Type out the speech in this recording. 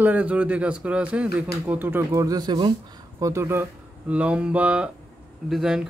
কালারের জড়ি দিয়ে কাজ করা আছে। দেখুন কতটা গর্জিয়াস এবং কতটা লম্বা ডিজাইন।